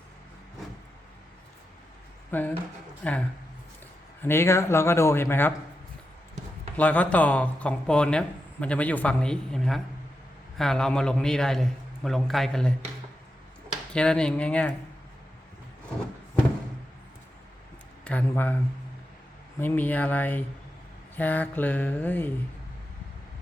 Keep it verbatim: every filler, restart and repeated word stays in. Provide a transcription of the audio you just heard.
อ่า อันนี้ก็เราก็ดูเห็นไหมครับ รอยข้อต่อของโปนเนี้ยมันจะมาอยู่ฝั่งนี้เห็นไหมฮะ อ่าเรามาลงนี่ได้เลย มาลงใกล้กันเลย แค่นั้นเองง่ายๆ การวาง ไม่มีอะไร ยากเลย